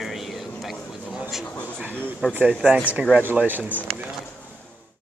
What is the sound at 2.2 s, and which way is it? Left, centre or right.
Speech, right.